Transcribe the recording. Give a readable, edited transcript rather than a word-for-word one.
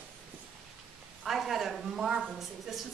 I've had a marvelous existence.